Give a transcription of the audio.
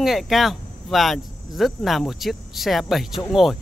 Nghệ cao và rất là một chiếc xe 7 chỗ ngồi.